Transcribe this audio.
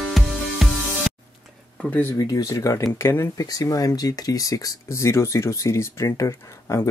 Today's video is regarding Canon Pixma MG3600 series printer. I'm